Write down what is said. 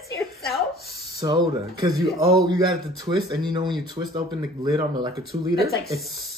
Yourself? Soda, because you got to twist, and you know when you twist open the lid on the like a 2 liter, it's like